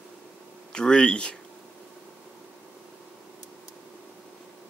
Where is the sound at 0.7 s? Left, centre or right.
Centre.